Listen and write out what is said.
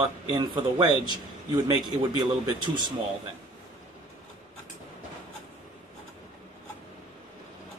in for the wedge, you would make it would be a little bit too small then.